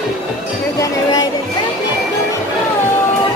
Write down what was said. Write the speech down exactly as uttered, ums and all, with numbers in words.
We're gonna ride an airplane going home.